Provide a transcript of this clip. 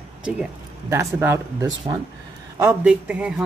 ठीक है, that's about this one. अब देखते हैं हम।